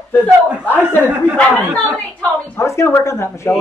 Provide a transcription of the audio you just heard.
So I said it 3 times. I'm going to nominate Tommy. I was going to work on that, Michelle.